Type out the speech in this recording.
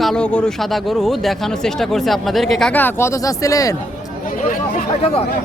কালো গরু সাদা গরু দেখানোর চেষ্টা করছে আপনাদেরকে। কাকা কত চাচ্ছিলেন?